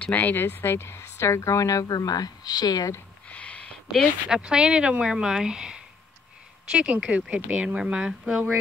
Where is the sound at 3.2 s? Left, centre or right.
Centre.